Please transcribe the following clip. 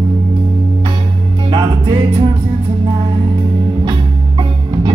Now the day turns into night.